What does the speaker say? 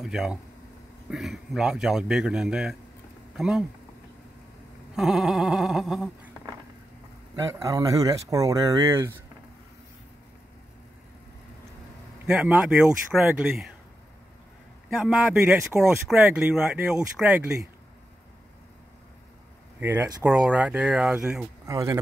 Lockjaw. Lockjaw's bigger than that. Come on. I don't know who that squirrel there is. That might be old Scraggly. That might be that squirrel Scraggly right there, old Scraggly. Yeah, that squirrel right there. I was in the